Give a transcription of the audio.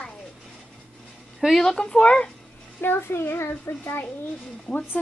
Who are you looking for? No, What's